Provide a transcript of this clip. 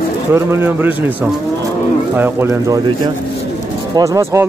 4 million 100 ming so'm. Oyoq qo'li ham joyida ekan. Bosmas.